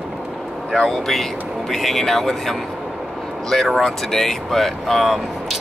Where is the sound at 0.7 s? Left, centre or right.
Centre.